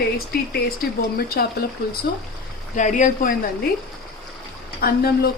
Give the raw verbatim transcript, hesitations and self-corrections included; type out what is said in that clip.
Tasty tasty బొమ్మిడి చేపల పులుసు ready అయిపోయిందండి. అన్నంలో.